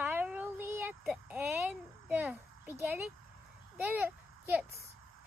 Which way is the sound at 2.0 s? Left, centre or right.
Centre.